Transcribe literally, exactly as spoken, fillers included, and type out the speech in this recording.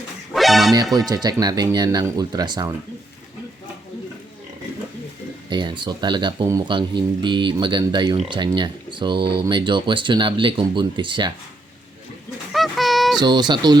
So mamaya po i-check natin yan ng ultrasound. Ayan, so talaga pong mukhang hindi maganda yung tiyan niya. So medyo questionable kung buntis siya. So sa tulong